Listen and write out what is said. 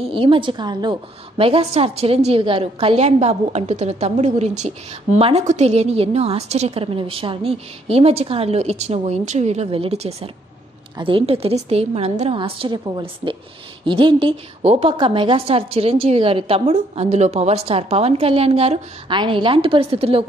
ఈ మధ్య కాలంలో మెగాస్టార్ చిరంజీవి గారు కళ్యాణ్ బాబు అంటూ తన తమ్ముడి గురించి మనకు తెలియని ఎన్నో ఆశ్చర్యకరమైన విషయాలని ఈ మధ్య కాలంలో ఇచ్చిన ఓ ఇంటర్వ్యూలో వెల్లడి చేశారు. అదేంటో తెలిస్తే మనందరం ఆశ్చర్యపోవలసిందే. ఇదేంటి, ఓ పక్క మెగాస్టార్ చిరంజీవి గారి తమ్ముడు, అందులో పవర్ స్టార్ పవన్ కళ్యాణ్ గారు, ఆయన ఇలాంటి పరిస్థితుల్లో